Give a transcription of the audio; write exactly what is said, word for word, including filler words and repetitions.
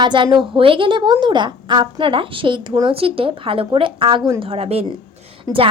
সাজানো হয়ে গেলে বন্ধুরা, আপনারা সেই ধুনুচিতে ভালো করে আগুন ধরাবেন। যা।